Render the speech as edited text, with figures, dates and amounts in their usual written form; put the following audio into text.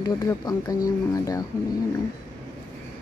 Nagdo-drop ang kanyang mga dahon. Ayan oh.